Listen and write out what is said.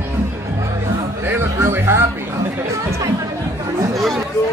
They look really happy.